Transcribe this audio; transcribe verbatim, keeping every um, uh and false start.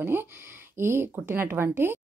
ఈ కుట్టినటువంటి.